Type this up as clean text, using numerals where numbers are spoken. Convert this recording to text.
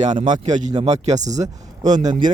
Yani makyajıyla makyajsızı önden direkt.